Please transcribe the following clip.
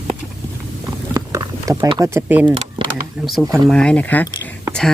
ต่อไปก็จะเป็นน้ำส้มควันไม้นะคะ